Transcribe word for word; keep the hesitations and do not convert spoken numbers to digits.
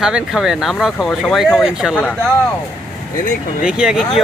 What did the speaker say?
খাবেন খাবেন, আমরাও খাবো, সবাই খাবো ইনশাল্লাহ। দেখি আগে কি।